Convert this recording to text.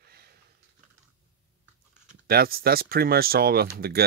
That's pretty much all the